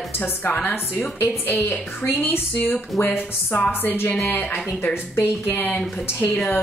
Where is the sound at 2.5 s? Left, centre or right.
Left.